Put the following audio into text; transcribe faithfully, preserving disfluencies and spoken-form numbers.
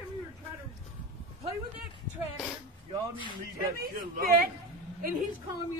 We were trying to play with that tractor. Y'all need to leave that Timmy shit alone. spit, and he's calling me.